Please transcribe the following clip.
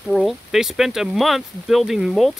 April, they spent a month building multiple